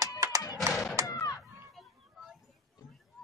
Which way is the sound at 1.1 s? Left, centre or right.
Left.